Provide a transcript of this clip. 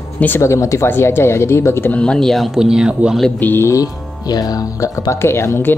Ini sebagai motivasi aja ya. Jadi bagi teman-teman yang punya uang lebih yang nggak kepake ya, mungkin.